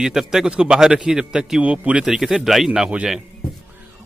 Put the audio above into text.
तब तक उसको बाहर रखिए जब तक कि वो पूरे तरीके से ड्राई ना हो जाए।